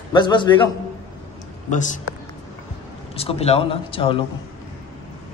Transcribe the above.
बस बस बेगम बस, इसको पिलाओ ना चावलों को।